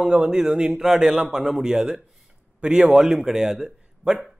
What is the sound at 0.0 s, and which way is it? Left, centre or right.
Speech, centre.